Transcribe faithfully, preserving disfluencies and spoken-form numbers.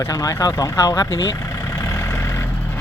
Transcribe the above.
ช่างน้อยเข้าสองเพลาครับทีนี้